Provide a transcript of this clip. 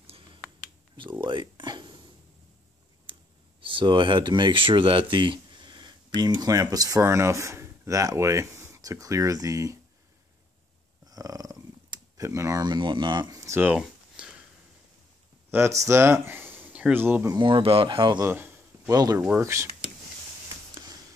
There's a light. So I had to make sure that the beam clamp was far enough that way to clear the pitman arm and whatnot. So that's that. Here's a little bit more about how the welder works.